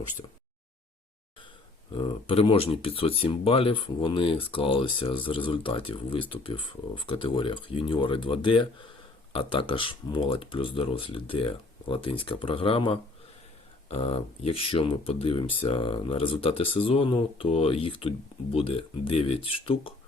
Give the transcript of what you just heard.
Переможні 507 балів, вони склалися з результатів виступів в категоріях юніори 2D, а також молодь плюс дорослі D, латинська програма. Якщо ми подивимося на результати сезону, то їх тут буде 9 штук.